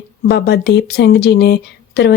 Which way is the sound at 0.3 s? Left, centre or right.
Left.